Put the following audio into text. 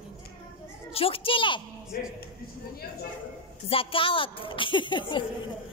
Чухте ли? За калът.